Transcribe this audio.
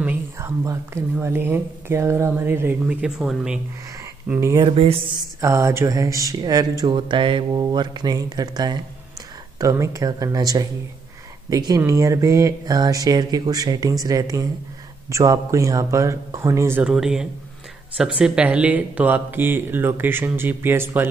में हम बात करने वाले हैं कि अगर हमारे Redmi के फ़ोन में नियर बेस जो है शेयर जो होता है वो वर्क नहीं करता है तो हमें क्या करना चाहिए। देखिए, near by share की कुछ सेटिंग्स रहती हैं जो आपको यहाँ पर होनी ज़रूरी है। सबसे पहले तो आपकी लोकेशन GPS वाली।